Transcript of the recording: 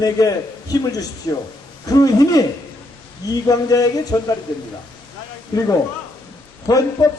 에게 힘을 주십시오. 그 힘이 이광자에게 전달이 됩니다. 그리고 헌법.